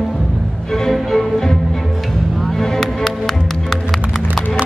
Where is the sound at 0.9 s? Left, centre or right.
Centre.